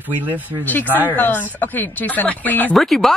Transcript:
If we live through this virus. Cheeks and thongs. Okay, Jason, please. Ricky Bobby.